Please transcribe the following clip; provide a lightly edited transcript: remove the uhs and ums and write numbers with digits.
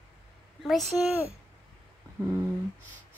म्हशी.